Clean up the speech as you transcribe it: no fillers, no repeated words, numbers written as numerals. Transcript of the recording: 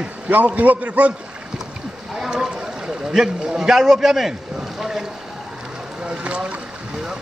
You want to hook the rope to the front? You got a rope, yeah, man?